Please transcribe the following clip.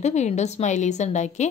വീണ്ടും സ്മൈലീസ് ഉണ്ടാക്കി.